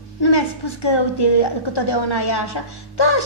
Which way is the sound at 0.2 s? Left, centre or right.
Left.